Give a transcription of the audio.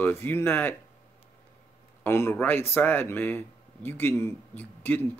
If you're not on the right side, man, you getting.